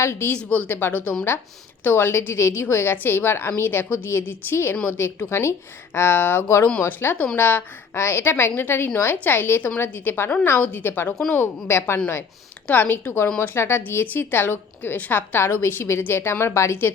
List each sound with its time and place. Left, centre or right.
0.0 s a woman's voice: left
0.3 s a woman's voice: centre
7.9 s a woman's voice: left